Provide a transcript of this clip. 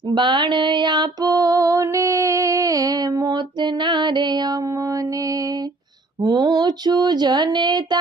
બાણ આપો ને મોતના રે અમને. હું છું જનેતા.